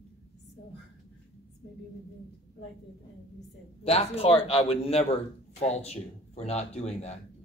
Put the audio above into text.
So maybe we didn't write it and we said. That part I would never fault you for not doing that.